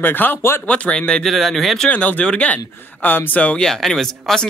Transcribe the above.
Like, huh? What? What's rain? They did it at New Hampshire, and they'll do it again. So, yeah. Anyways, Austin.